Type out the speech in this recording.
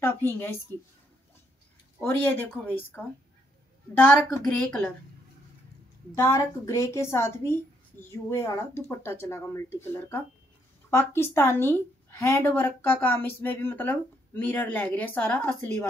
टफिंग है इसकी। और ये देखो भाई इसका dark grey colour, dark grey के साथ भी यूए वाला दुपट्टा चलागा मल्टी कलर का। पाकिस्तानी हैंड वर्क का काम इसमें भी, मतलब मिरर लग रहा है सारा असली वाला।